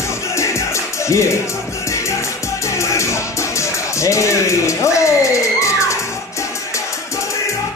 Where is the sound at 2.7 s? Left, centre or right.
Left.